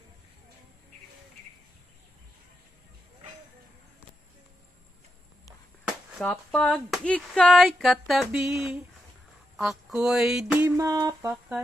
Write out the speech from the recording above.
Kapag ika'y katabi, ako'y di mapakali.